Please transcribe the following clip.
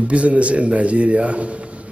Business in Nigeria.